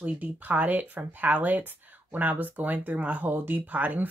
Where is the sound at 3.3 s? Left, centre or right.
Right.